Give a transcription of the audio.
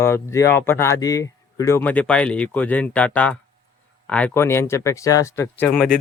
जे आपण आधी व्हिडिओमध्ये पाहिले इकोझेन, टाटा आयकॉन यांच्यापेक्षा स्ट्रक्चरमध्ये.